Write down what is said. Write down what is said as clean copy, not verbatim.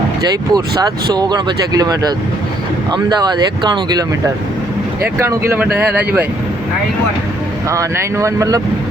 Jaipur 749 kilometre, Ahmedabad 91 kilometre. 91 kilometre હે રાજભાઈ. 91. હા, 91 મતલબ.